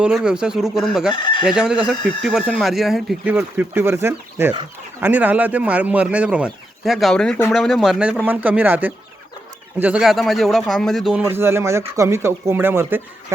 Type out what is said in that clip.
लेवलवर व्यवसाय सुरू करून बघा. याच्यामध्ये कसं 50% मार्जिन आहे, 50% हे. आणि राहिला ते मरण्याचे प्रमाण, त्या गावरानी कोंबड्यामध्ये मरण्याचे प्रमाण कमी राहते. जसं की आता माझ्या एवढा फार्ममध्ये 2 वर्ष झाले, माझ्या कमी कोंबड्या मरते.